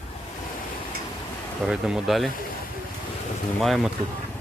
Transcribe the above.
Перейдемо далі. Знімаємо тут.